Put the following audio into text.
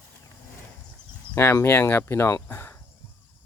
งามแห้งครับพี่น้อง